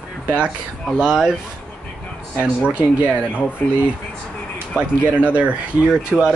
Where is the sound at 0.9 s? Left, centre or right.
Centre.